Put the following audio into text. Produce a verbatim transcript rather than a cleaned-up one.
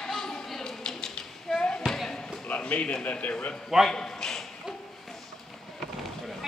A lot of meat in that there, Red. White.